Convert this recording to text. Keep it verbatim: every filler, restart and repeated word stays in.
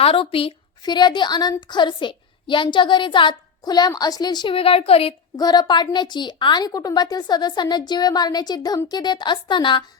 आरोपी फिर्यादी अनंत खरसे यांच्या घरी जात खुलेआम अश्लील शिवीगाळ करीत घरं पाडण्याची आणि कुटुंबातील सदस्यांना जीवे मारण्याची धमकी देत असताना.